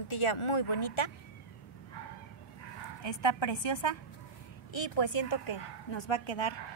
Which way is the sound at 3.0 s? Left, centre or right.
Left.